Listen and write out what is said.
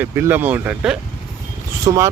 Bill amount అంటే సుమారు.